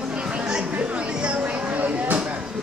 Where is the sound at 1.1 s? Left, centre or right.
Right.